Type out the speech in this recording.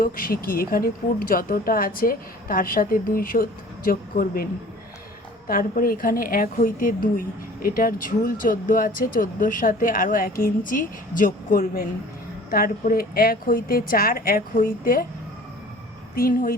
সিকি, এখানে ফুট যতটা আছে তার সাথে 200 যোগ করবেন। তারপরে এখানে 1 হইতে 2, এটার ঝুল 14 আছে, 14-র সাথে আরও 1 ইঞ্চি যোগ করবেন। তারপরে 1 হইতে 4, 1 হইতে 3 হইতে।